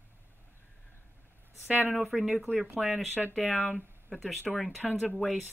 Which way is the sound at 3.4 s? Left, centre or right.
Left.